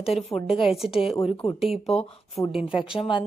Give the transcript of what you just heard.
ഒരു ഫുഡ് കഴിച്ചിട്ട് ഒരു കുട്ടി ഇപ്പോൾ ഫുഡ് ഇൻഫെക്ഷൻ വന്ന്.